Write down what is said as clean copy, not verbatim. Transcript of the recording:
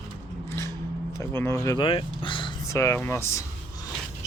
Так воно виглядає. Це у нас.